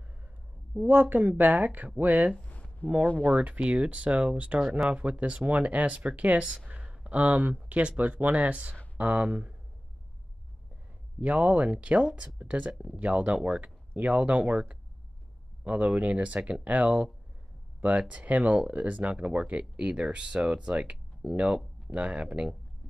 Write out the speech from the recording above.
Welcome back with more Wordfeud. So starting off with this one S for kiss. Kiss, but one S. Y'all and kilt? Does it? Y'all don't work. Y'all don't work. Although we need a second L, but Himmel is not going to work it either. So it's like, nope, not happening.